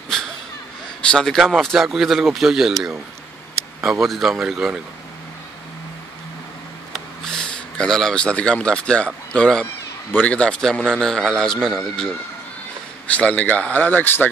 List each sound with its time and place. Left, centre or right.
0.1 s a sound: centre
1.1 s speech: centre
4.0 s speech: centre
6.9 s a man's voice: centre
13.1 s speech: centre